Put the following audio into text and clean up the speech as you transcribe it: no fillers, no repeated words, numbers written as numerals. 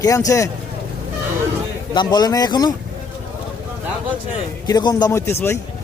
কে আনছে? দাম বলে নাই এখনো? কিরকম দাম হইতেছে ভাই?